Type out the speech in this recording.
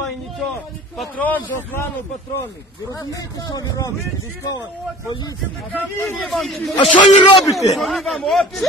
Нічого. Патрон з Руслану патронник. Ви розумієте, що ви робите? Військова поліція. А що ви робите? Що ми вам опір?